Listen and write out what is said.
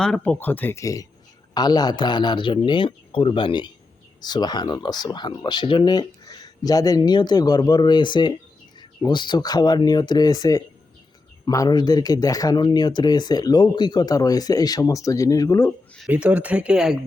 পক্ষ থেকে আল্লাহ তাআলার জন্যে কোরবানি। সুবহানাল্লাহ, সুবহানাল্লাহ। সেজন্যে যাদের নিয়তে গড়বড় রয়েছে, গোস্ত খাওয়ার নিয়ত রয়েছে, মানুষদেরকে দেখানোর নিয়ত রয়েছে, লৌকিকতা রয়েছে, এই সমস্ত জিনিসগুলো ভিতর থেকে এক।